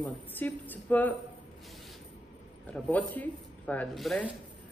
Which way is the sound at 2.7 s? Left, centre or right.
Centre.